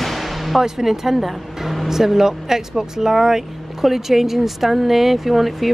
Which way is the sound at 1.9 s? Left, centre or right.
Centre.